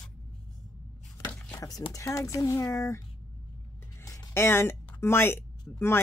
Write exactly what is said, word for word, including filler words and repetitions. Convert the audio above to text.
Have some tags in here. And my, my